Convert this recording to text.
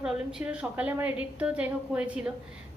Problem ছিল, সকালে আমার এডিট তো যাই হোক হয়েছিল।